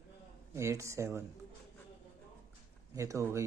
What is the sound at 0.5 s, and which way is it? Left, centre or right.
Speech, centre.